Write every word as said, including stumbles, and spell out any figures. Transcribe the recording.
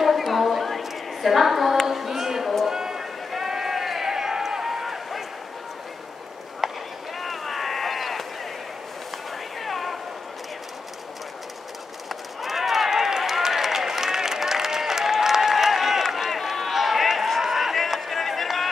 高校背番号にじゅうご。